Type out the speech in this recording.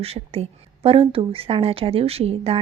शकते, परंतु सणाच्या दिवशी दान.